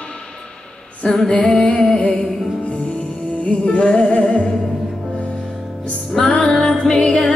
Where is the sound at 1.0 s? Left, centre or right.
Left.